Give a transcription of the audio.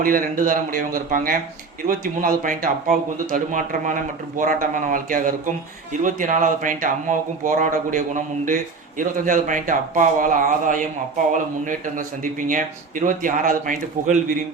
வழியில் 2 தாரம் உடையவங்க இருப்பாங்க. 23வது பாயிண்ட் அப்பாவுக்கு வந்து தடுமாற்றமான மற்றும் போராட்டமான வாழ்க்கையாக இருக்கும். 24வது பாயிண்ட் அம்மாவுக்கும் போராடக்கூடிய குணம் உண்டு. 25வது பாயிண்ட் அப்பாவால் ஆதாயம், அப்பாவால் முன்னேற்றங்களை சந்திப்பீங்க. 26வது பாயிண்ட் புகழ் விரும்பி.